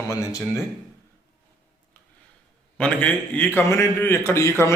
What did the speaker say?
సంబంధించింది. మనకి ఈ కమ్యూనిటీ ఎక్కడ ఈ కమ్యూనిటీ.